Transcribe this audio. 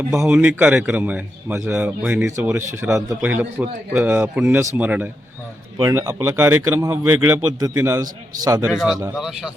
भावनिक कार्यक्रम आहे. माझ्या बहिणीचं वर्ष श्राद्ध पहिलं पुण्यस्मरण आहे, पण आपला कार्यक्रम हा वेगळ्या पद्धतीनं आज सादर झाला. जरा.